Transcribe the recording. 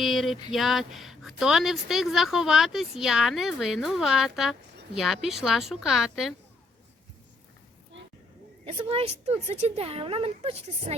5. Хто не встиг заховатись, я не винувата. Я пішла шукати. Я заховаюсь тут, за ті дерева, вона мене точно знайде.